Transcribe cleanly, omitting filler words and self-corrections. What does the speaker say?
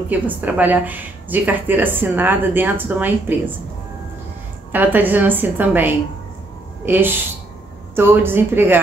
Que você trabalhar de carteira assinada dentro de uma empresa. Ela está dizendo assim também: estou desempregada.